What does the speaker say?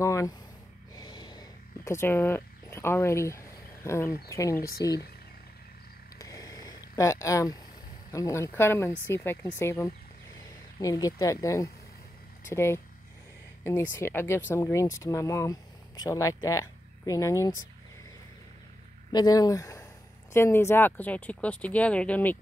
Gone because they're already turning to seed. But I'm going to cut them and see if I can save them. I need to get that done today. And these here, I'll give some greens to my mom. She'll like that. Green onions. But then I'm going to thin these out because they're too close together. They'll make